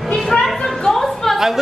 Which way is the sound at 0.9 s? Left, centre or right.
Centre.